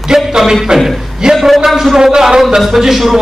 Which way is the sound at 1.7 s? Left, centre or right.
Centre.